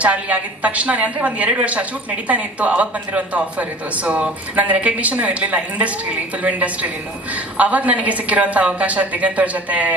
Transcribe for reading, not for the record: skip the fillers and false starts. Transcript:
Charlie ಆಗಿದ ತಕ್ಷಣ, ಅಂದ್ರೆ ಒಂದ್ 2 ವರ್ಷ ಶೂಟ್ ನಡೀತಾನೆ ಇತ್ತು, ಅವಾಗ ಬಂದಿರುವಂತ ಆಫರ್ ಇದು. ಸೊ ನಂಗೆ ರೆಕಗ್ನಿಷನ್ ಇರಲಿಲ್ಲ ಇಂಡಸ್ಟ್ರಿಲಿ, ಫಿಲ್ಮ್ ಇಂಡಸ್ಟ್ರಿಲಿನು. ಅವಾಗ ನನಗೆ ಸಿಕ್ಕಿರುವಂತ ಅವಕಾಶ ದಿಗಂತ್ ಅವ್ರ ಜೊತೆ.